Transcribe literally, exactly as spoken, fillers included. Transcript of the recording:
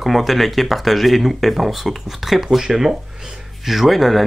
Commentez, likez, partagez. Et nous, eh ben, on se retrouve très prochainement. Joyeux année.